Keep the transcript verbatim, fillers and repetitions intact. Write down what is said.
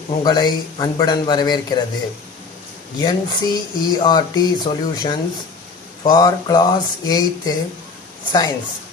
உங்களை அன்புடன் வரவேற்கிறது. N C E R T solutions for class eighth science.